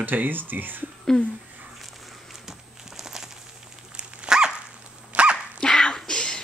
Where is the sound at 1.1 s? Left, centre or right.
Left.